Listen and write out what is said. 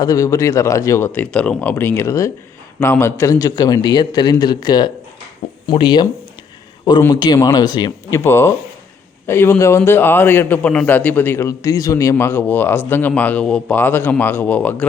அது விபரீத ராஜயோகத்தை தரும் அப்படிங்கிறது நாம் தெரிஞ்சுக்க வேண்டிய, தெரிந்திருக்க முடிய ஒரு முக்கியமான விஷயம். இப்போது இவங்க வந்து 6, 8, 12 அதிபதிகள் திரிசூன்யமாகவோ அஸ்தங்கமாகவோ பாதகமாகவோ வக்ர